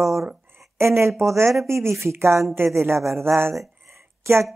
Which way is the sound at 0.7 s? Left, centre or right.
Right.